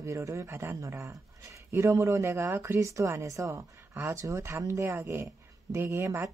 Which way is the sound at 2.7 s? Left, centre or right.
Right.